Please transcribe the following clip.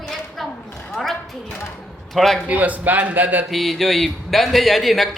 એકદમ હરખથી રહેવાનું. થોડાક દિવસ બાન દાદાથી જો ઈ ડન થઈ જાય, હજી નક્કી.